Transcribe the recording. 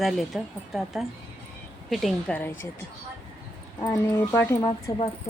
झाले तर फक्त आता फिटिंग करायचे तर. आणि पाठीमागचा भाग.